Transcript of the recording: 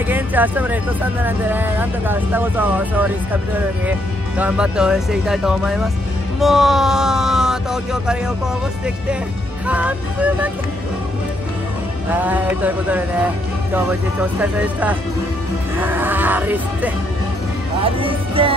現地は明日もレフトスタンドなんでね、なんとか明日こそ勝利つかみ取るように頑張って応援していきたいと思います。もう東京から旅行もしてきて完封負け。はい、ということでね、今日も一日お疲れ様でした。アリステアリステ。